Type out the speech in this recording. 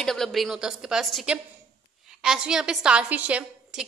Develop brain होता है उसके पास, ठीक है। ऐसे यहाँ पे स्टारफिश है, ठीक।